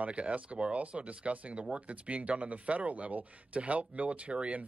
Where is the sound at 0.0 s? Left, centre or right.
Right.